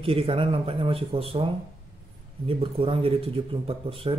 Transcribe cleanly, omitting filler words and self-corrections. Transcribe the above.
Kiri kanan nampaknya masih kosong. Ini berkurang jadi 74%.